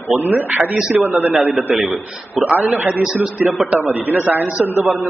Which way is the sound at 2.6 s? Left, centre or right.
Right.